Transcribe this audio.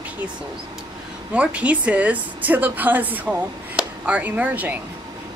Pieces to the puzzle are emerging.